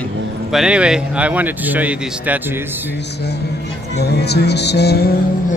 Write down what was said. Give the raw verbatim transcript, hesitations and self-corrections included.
But anyway, I wanted to show you these statues.